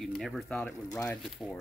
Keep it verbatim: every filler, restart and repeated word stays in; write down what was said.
You never thought it would ride before.